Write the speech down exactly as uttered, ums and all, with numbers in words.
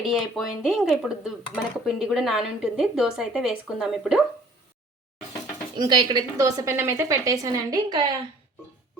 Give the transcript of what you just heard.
Ready అయిపోయింది. ఇంకా ఇప్పుడు మనకు పిండి కూడా నాని ఉంటుంది. దోశ అయితే వేసుకుందాం ఇప్పుడు. ఇంకా ఇక్కడైతే దోశ పెన్నం అయితే పెట్టేశానండి. ఇంకా.